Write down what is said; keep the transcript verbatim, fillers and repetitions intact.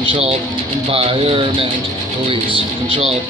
Controlled environment, police controlled.